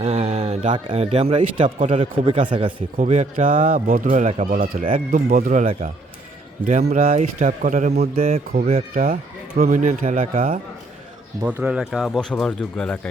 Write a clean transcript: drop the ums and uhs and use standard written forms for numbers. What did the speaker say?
Demra staff কোয়ার্টারের খুবই কাছাকাছি, খুবই একটা ভদ্র এলাকা বলা চলে, একদম ভদ্র এলাকা। ডেমরা স্টাফ কোয়ার্টারের মধ্যে খুবই একটা প্রমিনেন্ট এলাকা, ভদ্র এলাকা, বসবাসযোগ্য এলাকা।